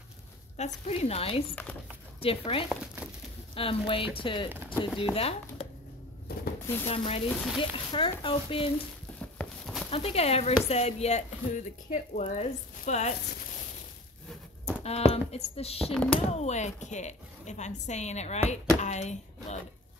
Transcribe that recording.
That's pretty nice. Different way to do that. I think I'm ready to get her opened. I don't think I ever said yet who the kit was, but it's the Shinoa kit, if I'm saying it right. I love